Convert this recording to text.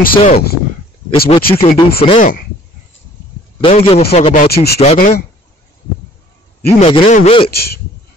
Themselves. It's what you can do for them. They don't give a fuck about you struggling. You making them rich.